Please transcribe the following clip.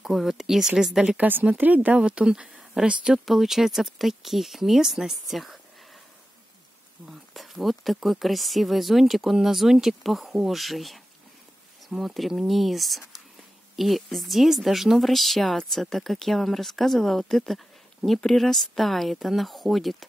Такой вот, если издалека смотреть, да, вот он растет, получается, в таких местностях. Вот такой красивый зонтик, он на зонтик похожий. Смотрим вниз. И здесь должно вращаться, так как я вам рассказывала, вот это не прирастает, она ходит.